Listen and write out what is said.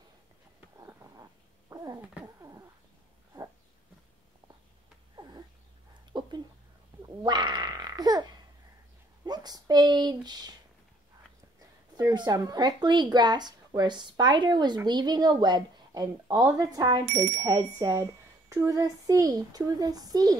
Open. Wow. Next page. Through some prickly grass where a spider was weaving a web, and all the time his head said, "To the sea, to the sea."